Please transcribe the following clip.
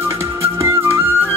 (no speech)